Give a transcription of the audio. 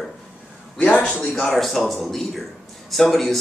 We actually got ourselves a leader, somebody who